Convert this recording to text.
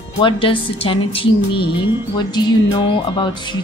What does certainty mean? What do you know about